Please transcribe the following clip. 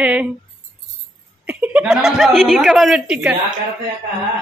ई कवन टिका।